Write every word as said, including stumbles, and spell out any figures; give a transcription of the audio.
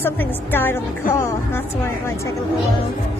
Something's died on the car, that's why it might take a little while.